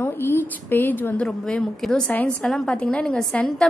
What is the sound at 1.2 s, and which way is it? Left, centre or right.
A woman's voice, centre.